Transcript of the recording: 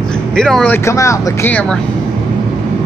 He don't really come out in the camera.